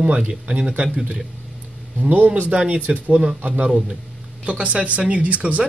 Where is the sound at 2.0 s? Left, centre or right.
Right.